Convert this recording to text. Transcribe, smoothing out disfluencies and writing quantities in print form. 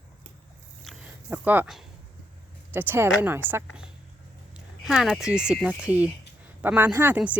แล้วก็จะแช่ไว้หน่อยสัก 5 นาที 10 นาที ประมาณ 5-10